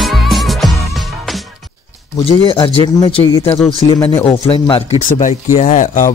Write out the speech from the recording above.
मुझे ये अर्जेंट में चाहिए था तो इसलिए मैंने ऑफलाइन मार्केट से बाय किया है।